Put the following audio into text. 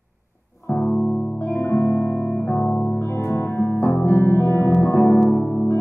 (no speech)